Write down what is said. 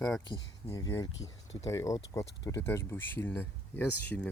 Taki niewielki tutaj odkład, który też był silny. Jest silny.